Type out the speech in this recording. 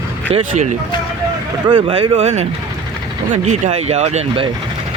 Specially. તો એ ભાઈડો હે ને, હું કે જી થાય જવા દે ને ભાઈ.